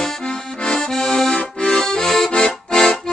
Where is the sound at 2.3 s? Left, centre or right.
Left.